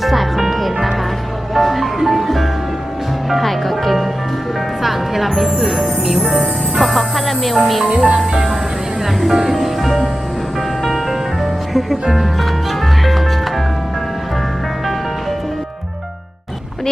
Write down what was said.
สายคอนเทนต์นะคะ ถ่ายก็กิน สั่งเทรามิสุ milk ของเขา caramel milk เทรามิสุ วันนี้